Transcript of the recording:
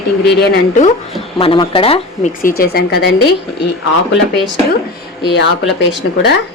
Ingredient అంటూ మనం అక్కడ మిక్సీ చేసాం కదండి ఈ ఆకుల పేస్ట్. ఈ ఆకుల పేస్ట్ను కూడా.